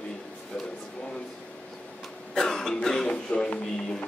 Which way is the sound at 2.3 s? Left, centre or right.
Centre.